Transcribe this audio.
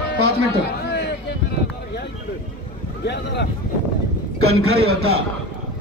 5 मिनिटं. कणखर योद्धा.